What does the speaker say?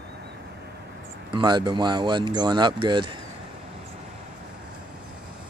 It might have been why it wasn't going up good.